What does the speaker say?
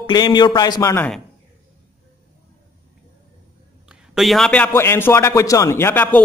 Claim your prize मारना है। तो यहाँ पे आपको answer the question, यहाँ पे आपको।